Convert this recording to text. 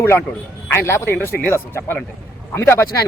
లాంటి ఆయన లేకపోతే ఇండస్ట్రీ లేదు అసలు చెప్పాలంటే. అమితాబ్ బచ్చన్ ఆయన.